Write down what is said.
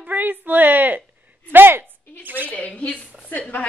Bracelet. Spence! He's waiting. He's sitting behind.